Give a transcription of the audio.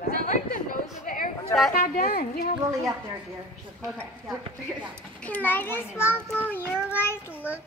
Is that like the nose of the airplane? Not done. You have really up there, dear. Okay. Yeah. Can I just walk while you guys look?